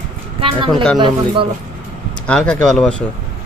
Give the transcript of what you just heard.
কার নাম লিখবা এখন কার নাম লিখবো? এখন বলো? আর কাকে ভালোবাসো?